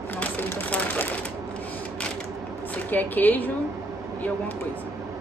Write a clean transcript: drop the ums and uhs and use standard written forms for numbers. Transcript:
Não sei o que eu falar aqui. Esse aqui é queijo e alguma coisa.